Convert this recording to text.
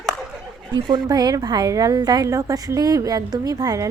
রিপন ভাইয়ের viral dialogue আসলে একদমই ভাইরাল।